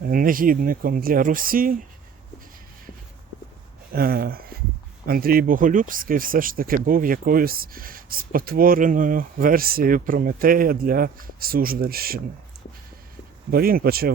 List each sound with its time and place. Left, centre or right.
0.0 s speech: right
3.9 s speech: right
13.5 s speech: right